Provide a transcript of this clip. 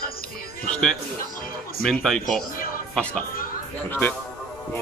そして明太子パスタ、そして。